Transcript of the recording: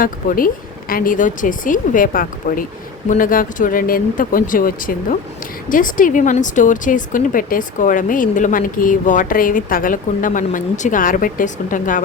పొడి అండ్ ఇది వచ్చేసి వేపాకు పొడి. మునగాకు చూడండి ఎంత కొంచెం వచ్చిందో. జస్ట్ ఇవి మనం స్టోర్ చేసుకుని పెట్టేసుకోవడమే. ఇందులో మనకి వాటర్ ఏవి తగలకుండా మనం మంచిగా ఆరబెట్టేసుకుంటాం కాబట్టి.